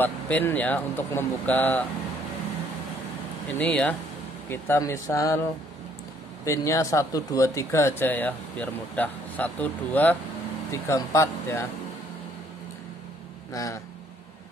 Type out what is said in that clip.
Pin ya untuk membuka ini ya. Kita misal pinnya 123 aja ya, biar mudah. 1 2 3 4 ya. Nah,